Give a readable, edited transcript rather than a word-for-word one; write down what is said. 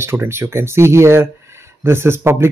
Students, you can see here, this is public.